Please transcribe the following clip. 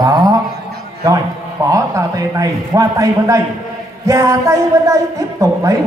Đó. Rồi bỏ tờ tiền này qua tay bên đây và tay bên đây tiếp tục lấy.